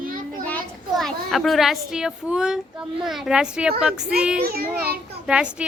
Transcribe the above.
રાજકોટ. આપણું રાષ્ટ્રીય ફૂલ? કમળ. રાષ્ટ્રીય પક્ષી? રાષ્ટ્રીય